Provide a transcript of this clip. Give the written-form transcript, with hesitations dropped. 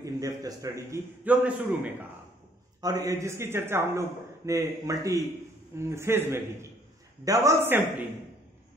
In depth study की, जो हमने शुरू में कहा आपको और जिसकी चर्चा हम लोग ने मल्टी फेज में भी की। Double sampling.